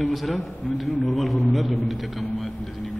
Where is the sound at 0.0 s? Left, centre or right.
Centre.